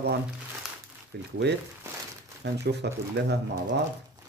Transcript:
طبعا في الكويت. هنشوفها كلها مع بعض.